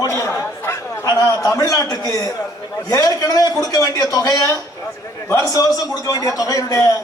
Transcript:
ஆனால் தமிழ்நாட்டுக்கு ஏற்கனவே கொடுக்க வேண்டிய தொகையை, வருஷம் வருஷம் கொடுக்க வேண்டிய தொகையினுடைய.